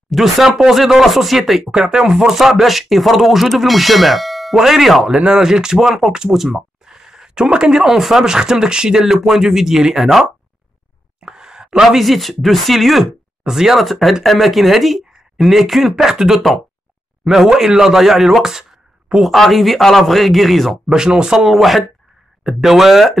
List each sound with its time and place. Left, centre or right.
0.1 s speech: centre
1.7 s speech: centre
2.3 s speech: centre
11.1 s a sound: centre
12.0 s speech: centre
19.3 s speech: centre
20.9 s speech: centre
21.5 s speech: centre